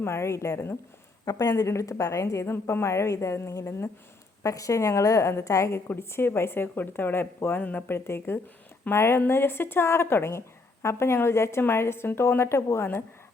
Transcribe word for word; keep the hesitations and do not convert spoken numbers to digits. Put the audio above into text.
മഴയില്ലായിരുന്നു. അപ്പോൾ ഞാൻ ഇതിന്റെ അടുത്ത് പറയുകയും ചെയ്തു, ഇപ്പം മഴ പെയ്തായിരുന്നെങ്കിലെന്ന്. പക്ഷേ ഞങ്ങൾ എന്താ ചായയൊക്കെ കുടിച്ച് പൈസയൊക്കെ കൊടുത്ത് അവിടെ പോകാൻ നിന്നപ്പോഴത്തേക്ക് മഴ ഒന്ന് ജസ്റ്റ് ചാറി തുടങ്ങി. അപ്പം ഞങ്ങൾ വിചാരിച്ചു മഴ ജസ്റ്റ് ഒന്ന് തോന്നിട്ട് പോകാമെന്ന്.